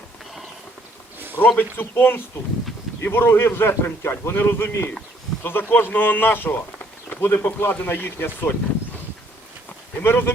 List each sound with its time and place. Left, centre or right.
1.5 s a man's voice: left
7.2 s a man's voice: left
10.0 s a man's voice: left